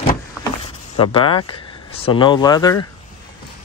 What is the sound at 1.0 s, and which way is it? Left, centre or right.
Speech, centre.